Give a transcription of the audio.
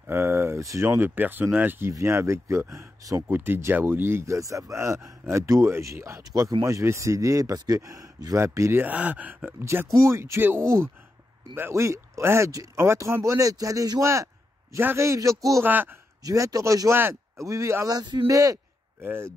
Ce genre de personnage qui vient avec son côté diabolique, ça va, un tout. Ah, tu crois que moi je vais céder parce que je vais appeler, ah, Diacouille, tu es où? Ben oui, ouais, on va trombonner, tu as des joints. J'arrive, je cours, hein, je vais te rejoindre. Oui, on va fumer.